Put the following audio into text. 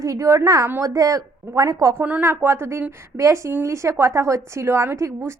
ভিডিওর না মধ্যে মানে কখনও না কতদিন বেশ ইংলিশে কথা হচ্ছিল, আমি ঠিক বুঝতে।